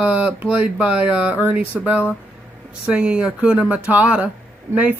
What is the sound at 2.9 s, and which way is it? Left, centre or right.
Speech, centre.